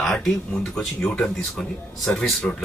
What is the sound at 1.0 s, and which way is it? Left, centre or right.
Speech, centre.